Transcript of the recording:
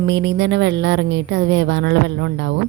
മീനിൽ നിന്ന് തന്നെ വെള്ളം ഇറങ്ങിയിട്ട് അത് വേവാനുള്ള വെള്ളം ഉണ്ടാവും.